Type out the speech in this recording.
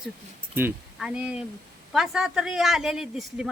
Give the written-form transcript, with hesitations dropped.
होती. आणि पाच सहा तरी आलेली दिसली.